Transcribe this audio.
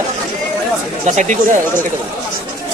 Side করে।